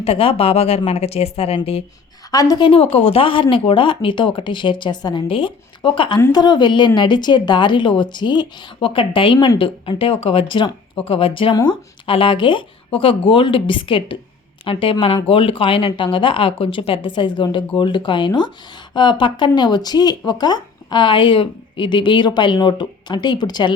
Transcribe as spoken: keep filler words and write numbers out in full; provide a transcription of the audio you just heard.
అంతగా బాబాగారు మనకు చేస్తారండి. అందుకని ఒక ఉదాహరణ కూడా మీతో ఒకటి షేర్ చేస్తానండి. ఒక అందరూ వెళ్ళే నడిచే దారిలో వచ్చి ఒక డైమండ్ అంటే ఒక వజ్రం, ఒక వజ్రము, అలాగే ఒక గోల్డ్ బిస్కెట్ అంటే మనం గోల్డ్ కాయిన్ అంటాం కదా, ఆ కొంచెం పెద్ద సైజుగా ఉండే గోల్డ్ కాయిన్, పక్కనే వచ్చి ఒక ఇది వెయ్యి రూపాయల నోటు, అంటే ఇప్పుడు చెల్ల.